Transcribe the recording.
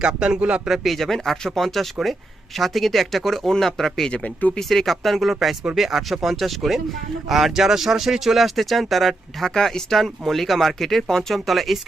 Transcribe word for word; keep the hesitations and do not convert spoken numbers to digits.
কাপ্তানগুলো আপনারা পেয়ে যাবেন আটশো পঞ্চাশ করে, সাথে কিন্তু একটা করে ওড়না আপনারা পেয়ে যাবেন। টু পিসের এই কাপ্তানগুলোর প্রাইস পড়বে আটশো পঞ্চাশ করে। আর যারা সরাসরি চলে আসতে চান তারা ঢাকা ইস্টার্ন মল্লিকা মার্কেটের পঞ্চম তলা।